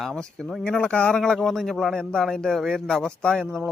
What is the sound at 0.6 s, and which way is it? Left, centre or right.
Speech, centre.